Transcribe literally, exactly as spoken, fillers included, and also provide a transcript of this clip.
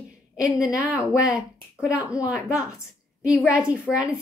in the now where it could happen like that. Be ready for anything.